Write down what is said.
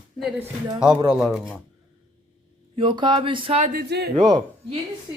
Neresiyle abi? Ha buralarınla. Yok abi, sadece Yok. yenisi.